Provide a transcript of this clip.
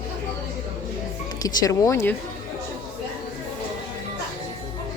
Такі червоні.